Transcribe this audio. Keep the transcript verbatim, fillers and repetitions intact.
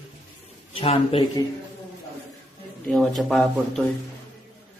छानपैकी देवाच्या पाया पडतोय.